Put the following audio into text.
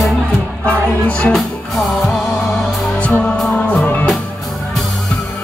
ฉันกลับไปฉันขอโทษ